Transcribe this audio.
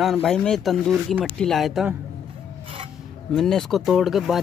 भाई मैं तंदूर की मट्टी लाया था, मैंने इसको तोड़ के।